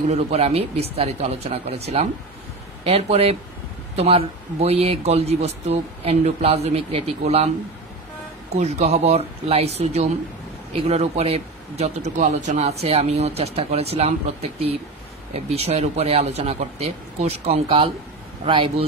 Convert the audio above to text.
এগুলোর উপর আমি বিস্তারিত আলোচনা করেছিলাম। এরপরে তোমার বইয়ে গলজি বস্তু, এন্ডোপ্লাজমিক রেটিকুলাম, কোষ গহ্বর, লাইসোজোম, এগুলোর উপরে যতটুকু আলোচনা আছে আমিও চেষ্টা করেছিলাম প্রত্যেকটি বিষয়ের উপরে আলোচনা করতে। কোষ কঙ্কাল,